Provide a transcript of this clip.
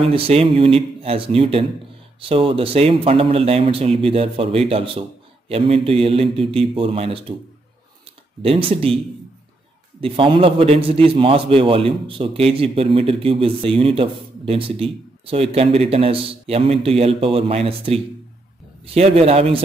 The same unit as Newton, so the same fundamental dimension will be there for weight also, m into L into T power minus 2. Density, the formula for density is mass by volume, so kg per meter cube is the unit of density, so it can be written as m into L power minus 3. Here we are having